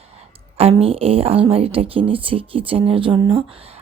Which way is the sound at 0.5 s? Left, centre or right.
Right.